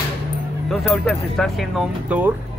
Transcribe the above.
Entonces ahorita se está haciendo un tour.